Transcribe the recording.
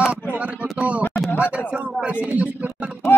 Vamos, agarra con todo. Atención, brasileños y peruanos.